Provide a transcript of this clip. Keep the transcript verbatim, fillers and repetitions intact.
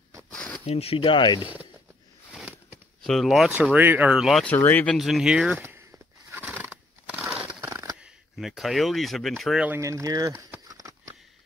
And she died. So lots of ra or lots of Ravens in here. And the coyotes have been trailing in here.